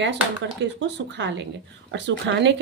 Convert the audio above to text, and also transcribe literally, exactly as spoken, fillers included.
Gas on करके इसको सुखा लेंगे। और सुखाने के।